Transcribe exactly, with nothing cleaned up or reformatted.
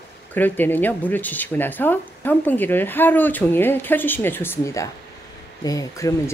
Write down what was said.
그럴 때는요, 물을 주시고 나서 환풍기를 하루 종일 켜주시면 좋습니다. 네, 그러면 이제